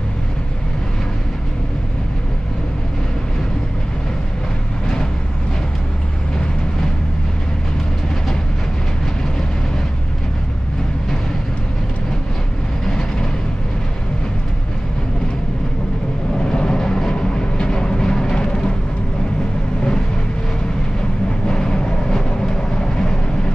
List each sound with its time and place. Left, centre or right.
12.8 s vehicle: centre
16.4 s vehicle: centre
21.5 s vehicle: centre